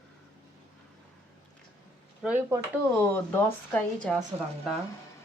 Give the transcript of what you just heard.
రొయ్య పొట్టు దోసకాయ చేస్తుందంట.